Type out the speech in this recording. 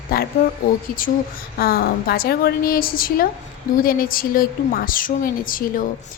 তারপর ও কিছু বাজার করে নিয়ে এসেছিলো, দুধ এনেছিল, একটু মাশরুম এনেছিল।